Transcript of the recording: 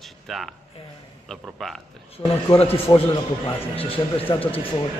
Città, la Pro Patria. Sono ancora tifoso della Pro Patria, sono sempre stato tifoso.